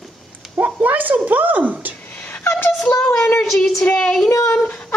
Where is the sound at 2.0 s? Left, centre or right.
Left.